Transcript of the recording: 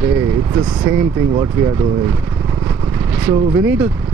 It's the same thing what we are doing. So we need to